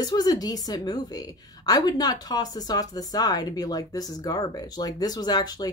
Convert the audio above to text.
This was a decent movie. I would not toss this off to the side and be like, this is garbage. Like, this was actually